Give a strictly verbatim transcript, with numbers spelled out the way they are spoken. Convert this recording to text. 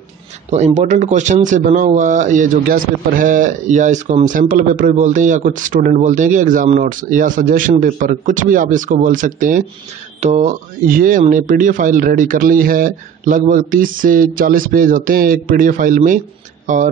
तो important question से बना हुआ ये जो गैस पेपर है, या इसको हम सैम्पल पेपर भी बोलते हैं, या कुछ स्टूडेंट बोलते हैं कि एग्जाम नोट्स या सजेशन पेपर, कुछ भी आप इसको बोल सकते हैं। तो ये हमने P D F file ready कर ली है। लगभग तीस से चालीस पेज होते हैं एक P D F file में। और।